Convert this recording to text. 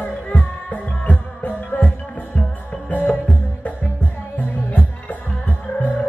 เบอร์นี้เหมือนเป็นใครไม่ทราบ